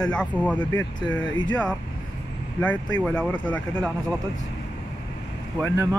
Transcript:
العفو، هو هذا بيت إيجار، لا يطي ولا ورث ولا كذا، لا أنا غلطت، وإنما.